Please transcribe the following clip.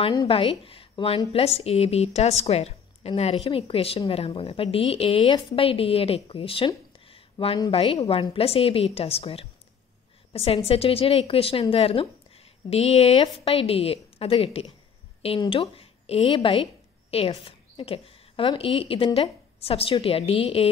1 by 1 plus a beta square എന്നായിരിക്കും equation വരാൻ പോകുന്നത്. അപ്പോൾ dAF by dAയുടെ equation 1 by 1 plus a beta square. അപ്പോൾ സെൻസിറ്റിവിറ്റിയുടെ ഇക്വേഷൻ എന്തായിരുന്നു? dAF by dA, അത് കിട്ടി, into A by AF. Okay, അപ്പം ഇതിന്റെ സബ്സ്റ്റിറ്റ്യൂട്ട് ചെയ്യുക. ഡി.